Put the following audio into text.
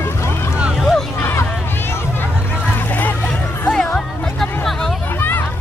Uy, oh, pagka mo nga, oh.